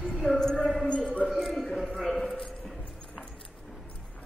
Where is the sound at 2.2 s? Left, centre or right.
Centre.